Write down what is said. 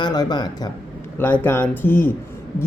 500 บาทครับ รายการที่